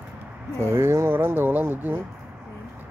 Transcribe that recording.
Se ve uno grande volando aquí, ¿eh? Sí.